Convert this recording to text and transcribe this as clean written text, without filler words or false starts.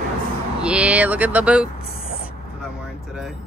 Yeah, look at the boots. That's what I'm wearing today.